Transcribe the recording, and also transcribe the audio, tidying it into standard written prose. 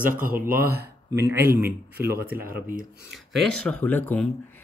رزقه الله من علم في اللغة العربية، فيشرح لكم.